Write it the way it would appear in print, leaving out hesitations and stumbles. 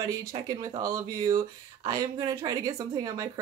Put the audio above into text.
Check in with all of you. I am going to try to get something on my